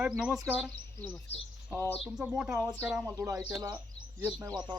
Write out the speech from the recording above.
साहेब नमस्कार. नमस्कार. तुमचा मोठा आवाज करा, आम्हाला थोडं ऐकायला येत नाही वातावरण.